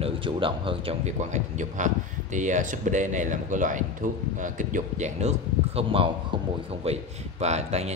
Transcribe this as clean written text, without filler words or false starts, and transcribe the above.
Nữ chủ động hơn trong việc quan hệ tình dục ha. Thì Super D này là một cái loại thuốc kích dục dạng nước, không màu, không mùi, không vị và tan nhanh.